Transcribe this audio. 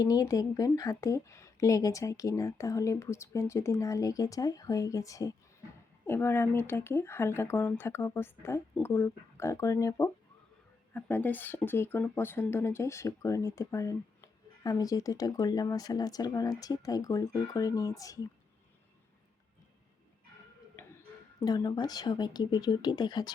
নিয়ে দেখবেন হাতে লেগে যায় কিনা, তাহলে বুঝবেন যদি না লেগে যায় হয়ে গেছে। এবার আমি এটাকে হালকা গরম থাকা অবস্থায় গোল করে নেব। আপনাদের যে কোনো পছন্দ অনুযায়ী শেপ করে নিতে পারেন। আমি যেহেতু এটা গোল্লা মশলা আচার বানাচ্ছি তাই গোল গোল করে নিয়েছি। ধন্যবাদ সবাইকে ভিডিওটি দেখার জন্য।